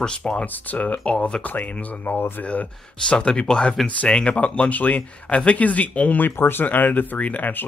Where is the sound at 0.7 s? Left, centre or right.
Left.